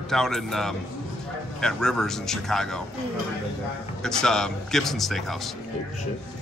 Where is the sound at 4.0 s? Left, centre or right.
Centre.